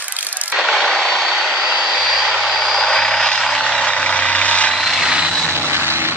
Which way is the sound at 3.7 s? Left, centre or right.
Left.